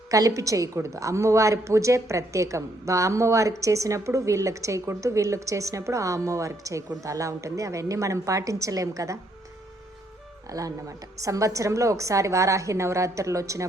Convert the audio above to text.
కలిపి చేయకూడదు. అమ్మవారి పూజే ప్రత్యేకం. అమ్మవారికి చేసినప్పుడు వీళ్ళకి చేయకూడదు, వీళ్ళకి చేసినప్పుడు ఆ అమ్మవారికి చేయకూడదు, అలా ఉంటుంది. అవన్నీ మనం పాటించలేము కదా, అలా అన్నమాట. సంవత్సరంలో ఒకసారి వారాహి నవరాత్రులు వచ్చిన.